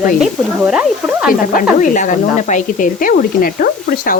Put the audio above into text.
పులిహోర. ఇప్పుడు చింతపండు ఇలాగ నూనె పైకి తేలితే ఉడికినట్టు. ఇప్పుడు స్టవ్.